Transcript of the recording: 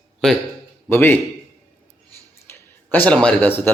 होय बबी, कशाला मारीत असतो त्याला?